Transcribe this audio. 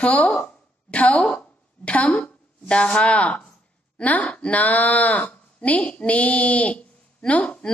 ఠో ఢౌ ఢం డహ, న నా, ని నీ, ను.